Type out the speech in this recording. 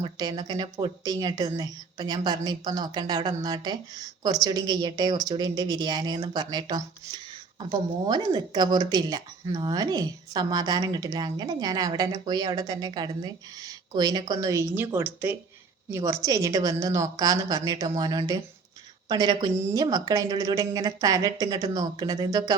മുട്ടയെന്നൊക്കെ എന്നെ പൊട്ടി ഇങ്ങോട്ട് നിന്നേ. അപ്പം ഞാൻ പറഞ്ഞു ഇപ്പം നോക്കണ്ട, അവിടെ നിന്നോട്ടെ, കുറച്ചുകൂടി കഴിയട്ടെ, കുറച്ചുകൂടി ഉണ്ട് ബിരിയാണി എന്ന് പറഞ്ഞിട്ടോ. അപ്പോൾ മോന് നിൽക്കാൻ പുറത്തില്ല, മോന് സമാധാനം കിട്ടില്ല. അങ്ങനെ ഞാൻ അവിടെ തന്നെ പോയി അവിടെ തന്നെ കടന്ന് കോയിനൊക്കെ ഒന്ന് ഒഴിഞ്ഞ് കൊടുത്ത് ഇനി കുറച്ച് കഴിഞ്ഞിട്ട് വന്ന് നോക്കാമെന്ന് പറഞ്ഞിട്ടോ മോനോണ്ട്. പണ്ടില്ല കുഞ്ഞു മക്കൾ അതിന്റെ ഉള്ളിലൂടെ ഇങ്ങനെ തലയിട്ട് ഇങ്ങോട്ട് നോക്കണത് ഇതൊക്കെ.